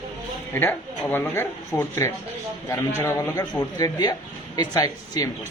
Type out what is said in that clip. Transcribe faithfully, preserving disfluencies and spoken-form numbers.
এটা ওভারলকের four thread, গার্মেন্টসের ওভারলকের four thread দিয়ে এই সাইড সিএম করছি।